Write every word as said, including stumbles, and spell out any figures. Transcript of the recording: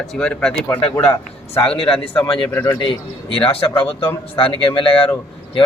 చివరి ప్రతి పంట కూడా సాగునీరు అందిస్తామని చెప్పినటువంటి ఈ రాష్ట్ర ప్రభుత్వం, స్థానిక ఎమ్మెల్యే గారు.